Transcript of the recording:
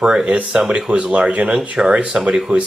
Is somebody who is large and in charge, somebody who is